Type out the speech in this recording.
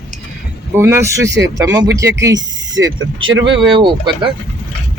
Бо в нас щось, это, мабуть, якийсь это, червиве око, да?